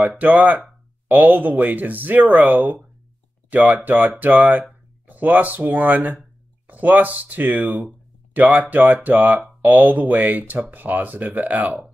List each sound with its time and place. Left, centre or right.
0.2 s speech: right